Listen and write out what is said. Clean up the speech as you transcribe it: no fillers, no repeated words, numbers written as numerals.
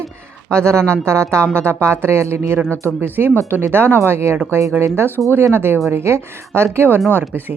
ಅದರ ನಂತರ ತಾಮ್ರದ ಪಾತ್ರೆಯಲ್ಲಿ ನೀರನ್ನು ತುಂಬಿಸಿ ಮತ್ತು ನಿಧಾನವಾಗಿ ಎರಡು ಕೈಗಳಿಂದ ಸೂರ್ಯನ ದೇವರಿಗೆ ಅರ್ಘ್ಯವನ್ನು ಅರ್ಪಿಸಿ.